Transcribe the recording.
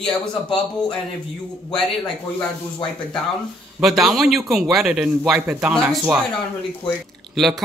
Yeah, it was a bubble, and if you wet it, like all you gotta do is wipe it down. But that one you can wet it and wipe it down as well. Let me try it on really quick. Look.